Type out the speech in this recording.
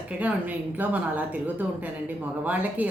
చక్కగా ఉన్న ఇంట్లో మనం అలా తిరుగుతూ ఉంటానండి. మగవాళ్ళకి.